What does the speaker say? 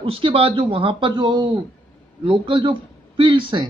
उसके बाद जो वहाँ पर जो लोकल जो फील्ड्स हैं।